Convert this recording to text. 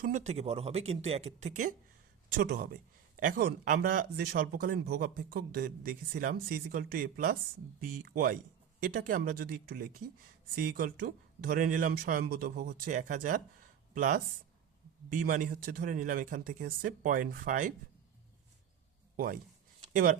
শূন্য থেকে বড় হবে কিন্তু একের থেকে ছোট হবে। এখন আমরা যে স্বল্পকালীন ভোগ অপেক্ষক দেখেছিলাম C is equal to A plus B Y, এটাকে আমরা যদি একটু লিখি, C equal to ধরে নিলাম স্বয়ম্ভূত ভোগ হচ্ছে 1000 প্লাস বি মানে হচ্ছে ধরে নিলাম এখান থেকে হচ্ছে 0.5 ওয়াই। এবার।